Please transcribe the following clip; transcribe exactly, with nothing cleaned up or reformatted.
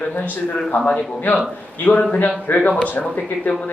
현실들을 가만히 보면 이거는 그냥 교회가 뭐 잘못했기 때문에.